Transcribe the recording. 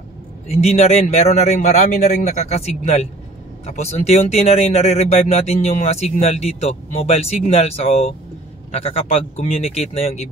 Hindi na rin, meron na rin, marami na rin nakakasignal. Tapos unti-unti na rin nare-revive natin yung mga signal dito, mobile signal, so nakakapag-communicate na yung iba.